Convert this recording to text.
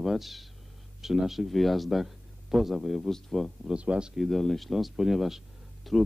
Przy naszych wyjazdach poza województwo wrocławskie i Dolny Śląsk, ponieważ trudno.